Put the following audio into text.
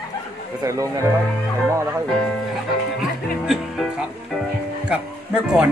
ไปใส่โลงกันแล้วก็ใส่หม้อแล้วค่อยอุ่น ครับ กับเมื่อก่อน